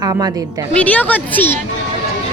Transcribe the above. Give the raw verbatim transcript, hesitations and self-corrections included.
আমাদের দেখো। ভিডিও করছি।